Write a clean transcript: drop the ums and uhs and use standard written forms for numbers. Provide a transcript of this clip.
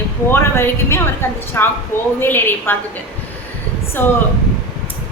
போகிற வரைக்குமே அவருக்கு அந்த ஷாக் போகவே இல்லை என்னை பார்த்துட்டு. ஸோ.